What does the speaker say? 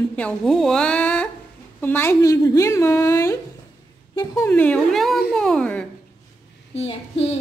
Que é o Juan, o mais lindo de mãe, que comeu, meu amor. E aqui.